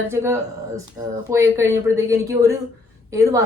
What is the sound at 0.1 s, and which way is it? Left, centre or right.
A woman's voice, centre.